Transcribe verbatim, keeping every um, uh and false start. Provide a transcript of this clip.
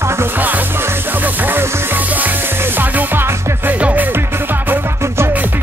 On your mark. Mind out the party with my band. On your marks, get set, go. We gonna vibe with the rock control.